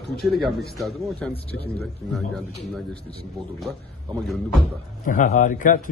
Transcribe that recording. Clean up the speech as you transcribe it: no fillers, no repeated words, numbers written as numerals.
Tuğçe ile gelmek isterdim ama kendisi çekimde. Kimler geldi, kimler geçti için Bodrum'da. Ama gönlü burada. Harika.